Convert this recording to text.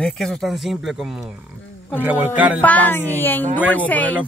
Es que eso es tan simple como revolcar el pan y en dulce. Huevo, ponerlo a